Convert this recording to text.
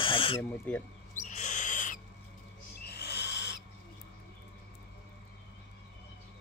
អាចគ្នាមួយទៀត។